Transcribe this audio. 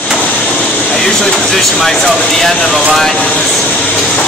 I usually position myself at the end of the line because